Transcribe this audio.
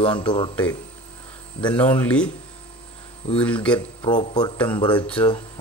Want to rotate, then only we will get proper temperature.